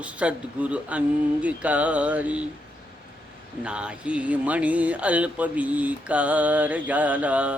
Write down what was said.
सद्गुरु अंगीकारी, नाही म्हणी अल्पविकार ज्याला.